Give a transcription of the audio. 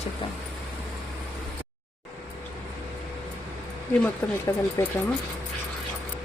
చెప్పాను. ఇది మొత్తం ఇట్లా కలిపేద్దాము.